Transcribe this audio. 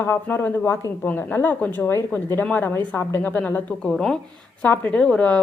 Half an hour வந்து walking போங்க. நல்லா கொஞ்சம் வயிறு கொஞ்சம் திடமாற மாதிரி சாப்பிடுங்க. அப்போ நல்லா தூக்கம் வரும். சாப்பிட்டுட்டு ஒரு